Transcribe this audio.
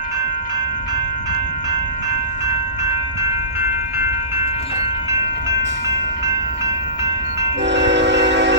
(no speech)